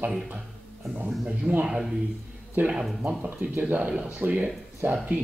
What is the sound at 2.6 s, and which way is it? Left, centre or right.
Speech, right.